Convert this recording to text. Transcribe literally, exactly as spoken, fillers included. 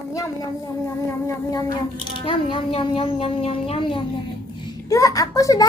Nyam nyam nyam nyam nyam nyam nyam nyam nyam nyam nyam nyam nyam nyam nyam nyam nyam. Duh, aku sudah.